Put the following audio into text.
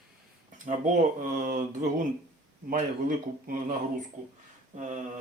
Або двигун має велику нагрузку.